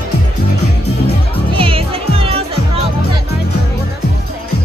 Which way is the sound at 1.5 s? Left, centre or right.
Centre.